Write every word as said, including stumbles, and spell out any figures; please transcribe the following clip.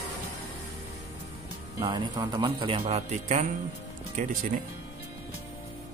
Nah, ini teman-teman kalian perhatikan, oke, di sini.